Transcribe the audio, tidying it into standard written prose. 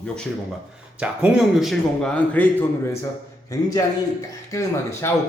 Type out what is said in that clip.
욕실 공간. 자, 공용 욕실 공간 그레이 톤으로 해서 굉장히 깔끔하게 샤워.